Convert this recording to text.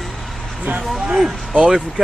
All the way from